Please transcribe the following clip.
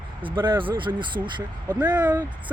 збережені суші. Одне це.